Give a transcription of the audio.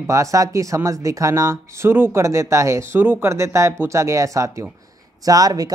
भाषा की समझ दिखाना शुरू कर देता है, शुरू कर देता है पूछा गया है साथियों। चार विकल्प।